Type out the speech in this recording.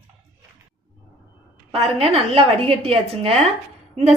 பாருங்க, நல்லா வடிகட்டியாச்சுங்க. இந்த